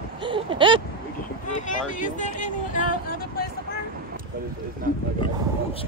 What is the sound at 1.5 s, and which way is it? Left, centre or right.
Speech, left.